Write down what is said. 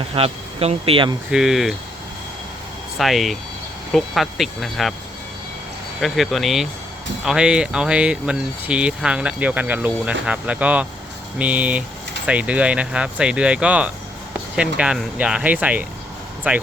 นะครับต้องเตรียมคือ ใส่ คลุกพลาสติกนะครับ ก็คือตัวนี้เอาให้มันชี้ทางเดียวกันกับรูนะครับ แล้วก็มีใส่เดือยนะครับ ใส่เดือยก็ เช่นกันอย่าให้ใส่